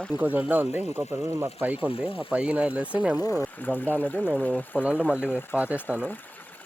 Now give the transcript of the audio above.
ఇంకో జల్దా ఉంది, ఇంకో పొలం మాకు పైకి ఉంది. ఆ పైన వెళ్ళేసి మేము జల్దా అనేది మేము పొలంలో మళ్ళీ పాతేస్తాను.